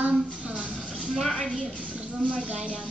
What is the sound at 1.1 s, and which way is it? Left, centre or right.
Speech, centre.